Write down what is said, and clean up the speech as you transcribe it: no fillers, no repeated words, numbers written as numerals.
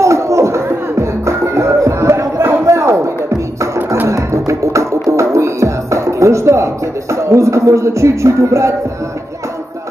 Ну что, музыку можно чуть-чуть убрать.